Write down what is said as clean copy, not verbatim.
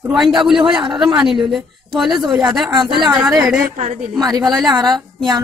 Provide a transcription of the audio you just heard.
Ruáingga buli hoi añáráre mani loile, tóile zoiya de, tóile añáráre eçé mari félaile añára yián.